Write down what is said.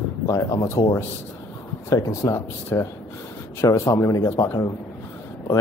Like I'm a tourist taking snaps to show his family when he gets back home. But